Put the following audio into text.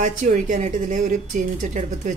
കാച്ചി ഒഴിക്കാനായിട്ട് ഇതിലെ ഒരു ചീനച്ചട്ടി അടുപ്പത്ത്.